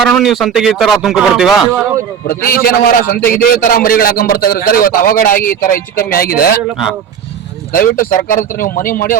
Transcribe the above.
ನೀವು ಸಂತೆಗೆ ಈ ತರ ತುಂಬ್ಕೊ ಬರ್ತೀವಾ? ಪ್ರತಿ ಶನಿವಾರ ಸಂತೆ ಇದೇ ತರ ಮರಿಗಳು ಹಾಕೊಂಡ್ ಬರ್ತಾ ಇದ್ರು ಸರ್. ಇವತ್ತು ಅವಘಡ ಆಗಿ ಈ ತರ ಹೆಚ್ಚು ಕಮ್ಮಿ ಆಗಿದೆ. ದಯವಿಟ್ಟು ಸರ್ಕಾರದ ಹತ್ರ ನೀವು ಮನವಿ ಮಾಡಿ.